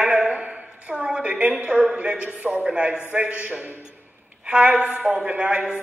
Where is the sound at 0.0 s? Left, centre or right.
Right.